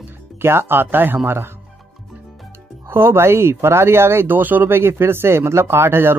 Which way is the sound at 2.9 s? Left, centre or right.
Right.